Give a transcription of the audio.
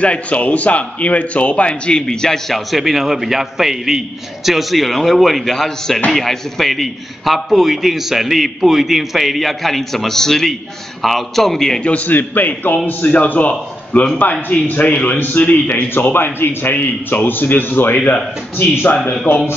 在轴上，因为轴半径比较小，所以变成会比较费力。这就是有人会问你的，它是省力还是费力？它不一定省力，不一定费力，要看你怎么施力。好，重点就是背公式，叫做轮半径乘以轮施力等于轴半径乘以轴施力，就是所谓的计算的公式。